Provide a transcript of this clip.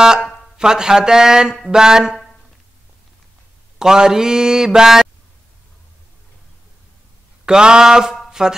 فتحتين بان، قريبا. كاف.